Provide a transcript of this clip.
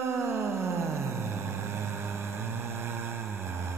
(no speech)